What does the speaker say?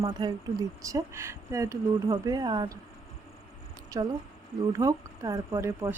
মাথায় একটু দিচ্ছে, তাই একটু লুড হবে। আর চলো লুড হোক, তারপরে।